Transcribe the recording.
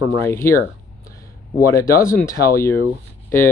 From right here. What it doesn't tell you